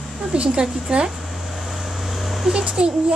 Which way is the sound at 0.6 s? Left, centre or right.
Centre.